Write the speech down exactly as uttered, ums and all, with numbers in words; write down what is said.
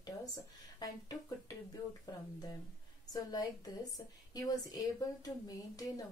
And took tribute from them. So like this, he was able to maintain a